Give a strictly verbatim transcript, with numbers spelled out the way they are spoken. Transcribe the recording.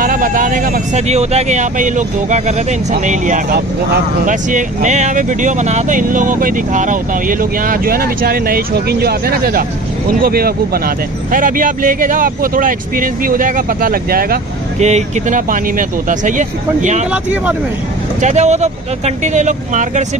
हमारा बताने का मकसद ये होता है कि यहाँ पे ये लोग धोखा कर रहे थे, इनसे नहीं लिया कर। बस ये मैं यहाँ पे वीडियो बनाता हूँ, इन लोगों को ही दिखा रहा होता हूँ। ये लोग यहाँ जो है ना बेचारे नए शौकीन जो आते हैं ना चाचा, उनको बेवकूफ़ बनाते हैं। खैर अभी आप लेके जाओ, आपको थोड़ा एक्सपीरियंस भी हो जाएगा, पता लग जाएगा कि कितना पानी में तोता। सही है। यहाँ निकलाती है बाद में चाचा, वो तो कंटी तो ये लोग मार्कर से।